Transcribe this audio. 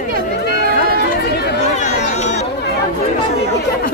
나는 뒤에서 이렇게 보이잖아.